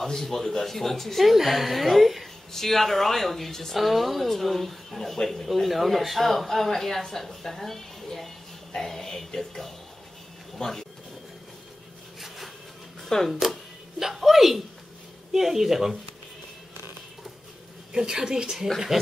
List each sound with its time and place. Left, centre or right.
0.0 s speech: centre
13.3 s speech: centre
17.9 s a woman's voice: centre